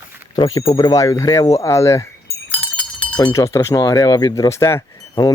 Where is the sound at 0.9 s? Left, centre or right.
Left.